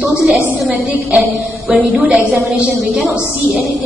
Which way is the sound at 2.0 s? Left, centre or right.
Right.